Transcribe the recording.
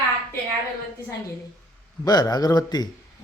आत्ते अगरबत्ती सांगेली. बर, अगरबत्ती.